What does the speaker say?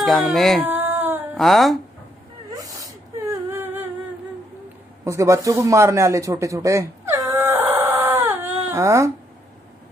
Gang में। हाँ, उसके बच्चों को भी मारने वाले छोटे छोटे। हाँ।